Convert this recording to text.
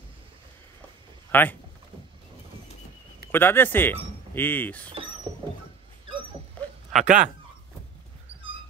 Vai. Cuidado de descer. Isso. Acá.